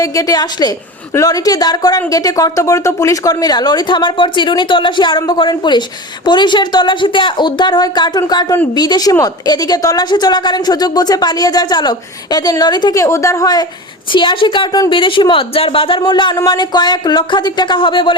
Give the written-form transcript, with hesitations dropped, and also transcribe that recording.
গেটে আসলে লরিটি দাঁড় করান গেটে কর্তব্যরত পুলিশ কর্মীরা। লরি থামার পর চিরুনি তল্লাশি আরম্ভ করেন পুলিশ। পুলিশের তল্লাশিতে উদ্ধার হয় কার্টুন কার্টুন বিদেশি মদ। এদিকে তল্লাশি চলাকালীন সুযোগ বুঝে পালিয়ে যায় চালক। এদিন লরি থেকে উদ্ধার হয় 86 কার্টুন বিদেশি মদ, যার বাজার মূল্য আনুমানিক কয়েক লক্ষাধিক টাকা হবে বলে।